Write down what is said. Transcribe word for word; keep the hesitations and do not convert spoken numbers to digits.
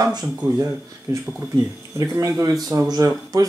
Шинкую я, конечно, покрупнее. Рекомендуется уже пользоваться.